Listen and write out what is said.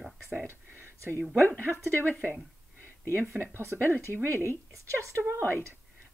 Truck said, so you won't have to do a thing. The infinite possibility really is just a ride.